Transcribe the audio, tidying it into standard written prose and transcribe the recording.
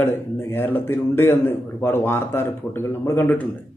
ഇന്ന് കേരളത്തിലുണ്ട് എന്ന് ഒരുപാട് വാർത്താ റിപ്പോർട്ടുകൾ നമ്മൾ കണ്ടിട്ടുണ്ട്.